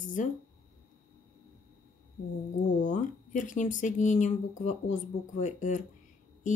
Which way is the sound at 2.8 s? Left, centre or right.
Left.